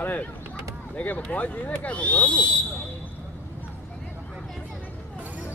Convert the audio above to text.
Né, Keba? Pode ir, né, Keba? Vamos?